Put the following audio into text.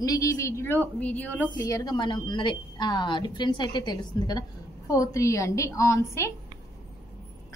మీకు ఈ వీడియోలో క్లియర్గా మనం అదే డిఫరెన్స్ అయితే తెలుస్తుంది కదా. 43 అండి ఆన్ సేల్.